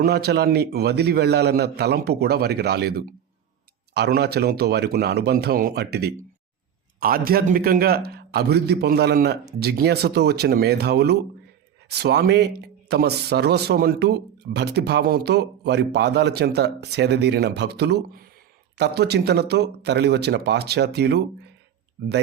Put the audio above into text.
అరుణాచలాన్ని వదిలి వెళ్లాలన్న తలంపు కూడా వారికి రాలేదు. అరుణాచలంతో వారికున్న అనుబంధం అట్టిది. ఆధ్యాత్మికంగా అభివృద్ధి పొందాలన్న జిజ్ఞాసతో వచ్చిన మేధావులు, స్వామే తమ సర్వస్వమంటూ భక్తిభావంతో వారి పాదాల చెంత సేదదీరిన భక్తులు, తత్వచింతనతో తరలివచ్చిన పాశ్చాత్యులు,